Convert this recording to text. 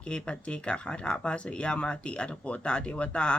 Paccekagāthā bhāseyyāmāti. Atha kho tā devatā